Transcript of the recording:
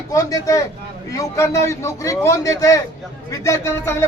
कोण देतंय? युवकांना नोकरी कोण देतंय? विद्यार्थ्यांना चांगल्या.